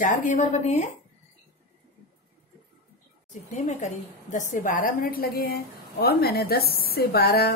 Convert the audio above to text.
4 घेवर बने हैं। सिकने में करीब 10 से 12 मिनट लगे हैं और मैंने 10 से 12